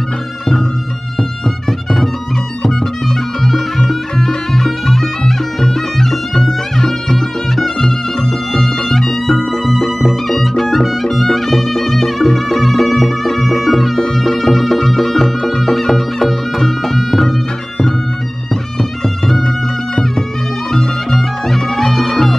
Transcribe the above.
(no speech)